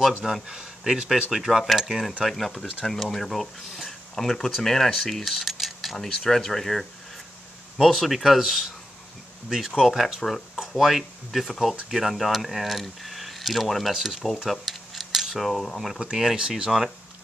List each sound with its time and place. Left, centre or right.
0.2 s speech: centre
1.3 s speech: centre
16.0 s speech: centre